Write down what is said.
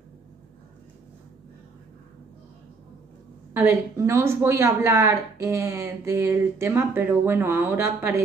A ver, no os voy a hablar del tema, pero bueno, ahora